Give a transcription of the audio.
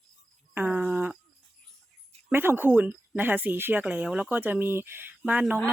แม่ทองคูณนะคะสี่เชือกแล้ว แล้วก็จะมีบ้านน้อง